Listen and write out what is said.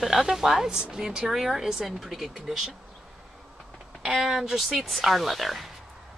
But otherwise, the interior is in pretty good condition. And your seats are leather.